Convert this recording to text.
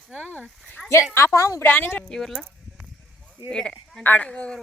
ఆ పాము ఇప్పుడు ఆడ నుంచి ఈ ఊర్లో ఈడే. ఆడ.